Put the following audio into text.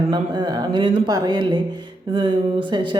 അങ്ങനെയൊന്നും പറയല്ലേ, ഇത്.